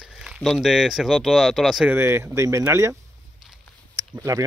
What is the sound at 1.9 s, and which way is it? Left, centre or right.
Speech, right.